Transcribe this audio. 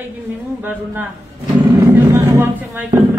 ꯑꯩꯒꯤ ꯃꯤꯡ ꯕꯔꯨꯅꯥ, ꯑꯋꯥꯡ ꯁꯦꯛꯃꯥꯏ।